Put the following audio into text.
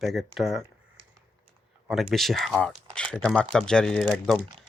প্যাকেটটা অনেক বেশি হার্ড। এটা মাকতাব জারিরের একদম।